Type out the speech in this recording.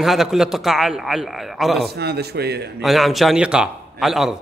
هذا كله تقع على الأرض. بس هذا شوية يعني. نعم، كان يقع على الأرض.